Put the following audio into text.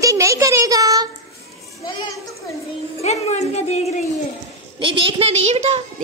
नहीं करेगा। मैम हम तो खोल रही हूँ। मैम मोनिका देख रही है। नहीं देखना नहीं है बेटा।